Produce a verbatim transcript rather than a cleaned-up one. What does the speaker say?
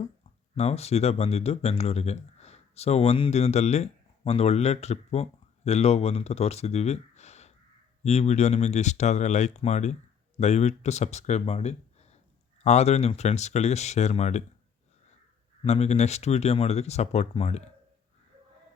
ನಾವು ಸೀದಾ ಬಂದಿದ್ದು ಬೆಂಗಳೂರಿಗೆ. ಸೊ ಒಂದು ದಿನದಲ್ಲಿ ಒಂದು ಒಳ್ಳೆ ಟ್ರಿಪ್ಪು ಎಲ್ಲಿ ಹೋಗ್ಬೋದು ಅಂತ ತೋರಿಸಿದ್ದೀವಿ. ಈ ವಿಡಿಯೋ ನಿಮಗೆ ಇಷ್ಟ ಆದರೆ ಲೈಕ್ ಮಾಡಿ, ದಯವಿಟ್ಟು ಸಬ್ಸ್ಕ್ರೈಬ್ ಮಾಡಿ, ಆದರೆ ನಿಮ್ಮ ಫ್ರೆಂಡ್ಸ್ಗಳಿಗೆ ಶೇರ್ ಮಾಡಿ, ನಮಗೆ ನೆಕ್ಸ್ಟ್ ವೀಡಿಯೋ ಮಾಡೋದಕ್ಕೆ ಸಪೋರ್ಟ್ ಮಾಡಿ.